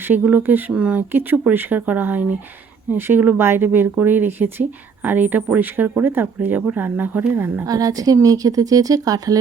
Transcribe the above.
সেগুলোকে কিচ্ছু পরিষ্কার করা হয়নি, সেগুলো বাইরে বের করেই রেখেছি। আর এটা পরিষ্কার করে তারপরে যাব রান্নাঘরে রান্না। আর আজকে মেয়ে খেতে চেয়েছে কাঁঠালের।